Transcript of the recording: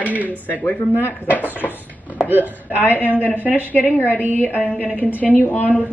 How do you even segue from that? Because that's just, ugh. I am gonna finish getting ready. I am gonna continue on with